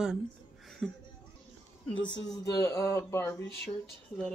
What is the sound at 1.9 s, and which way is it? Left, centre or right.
Speech, left.